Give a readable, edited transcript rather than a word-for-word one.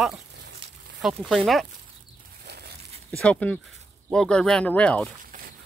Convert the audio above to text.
Helping clean up. It's helping world go round and round.